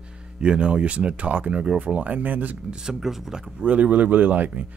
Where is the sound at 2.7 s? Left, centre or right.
Centre.